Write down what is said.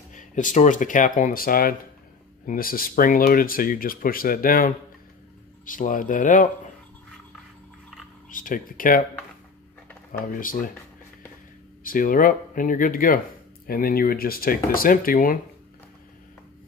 It stores the cap on the side, and this is spring loaded, so you just push that down, slide that out, just take the cap, obviously, seal her up, and you're good to go. And then you would just take this empty one,